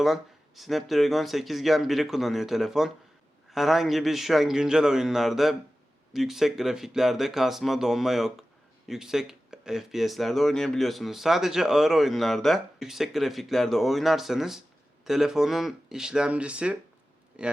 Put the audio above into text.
Olan Snapdragon 8 Gen 1'i kullanıyor telefon. Herhangi bir şu an güncel oyunlarda yüksek grafiklerde kasma donma yok. Yüksek FPS'lerde oynayabiliyorsunuz. Sadece ağır oyunlarda yüksek grafiklerde oynarsanız telefonun işlemcisi.